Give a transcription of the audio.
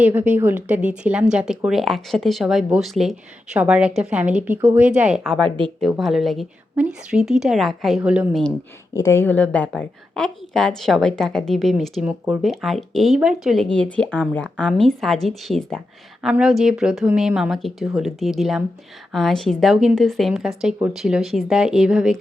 এভাবেই হলুদটা দিচ্ছিলাম যাতে করে একসাথে সবাই বসলে সবার একটা ফ্যামিলি পিকও হয়ে যায়, আবার দেখতেও ভালো লাগে। মানে স্মৃতিটা রাখাই হলো মেন, এটাই হলো ব্যাপার। একই কাজ, সবাই টাকা দিবে, মিষ্টিমুখ করবে। আর এইবার চলে গিয়েছি আমরা, আমি, সাজিদ, সিজদা। আমরাও যেয়ে প্রথমে মামাকে একটু হলুদ দিয়ে দিলাম। সিজদাও কিন্তু সেম কাজটাই করছিল। সিজদা এইভাবে।